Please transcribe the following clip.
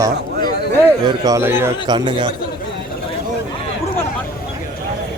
ஏற்காலைய கண்ணுங்க.